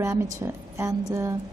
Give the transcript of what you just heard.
Parameter and.